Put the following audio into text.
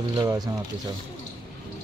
ଲଗାସନ୍ office.